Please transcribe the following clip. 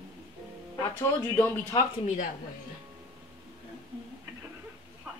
I told you don't be talking to me that way.